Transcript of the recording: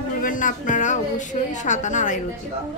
ভুলবেন না আপনারা অবশ্যই, 7 আনা 2.5 রতি।